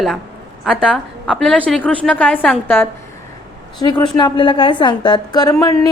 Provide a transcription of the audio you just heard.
चला, आता आपल्याला श्रीकृष्ण काय सांगतात? श्रीकृष्ण आपल्याला काय सांगतात? कर्मण्य.